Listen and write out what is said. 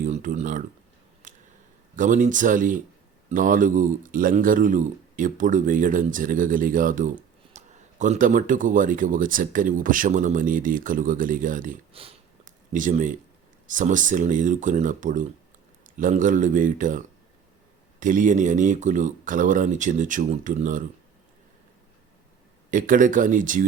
ఉంటున్నాడు. గమనించాలి, 4 లంగరులు ఎప్పుడు వేయడం జరగగలిగాదో కొంత మట్టుకు వారికి ఒక చక్కని ఉపశమనం అనేది కలుగగలిగాది. నిజమే, సమస్యలను ఎదుర్కొనినప్పుడు లంగరులు వేయుట తెలియని అనేకులు కలవరాన్ని చెందుచూ ఉంటున్నారు. ఎక్కడ కానీ.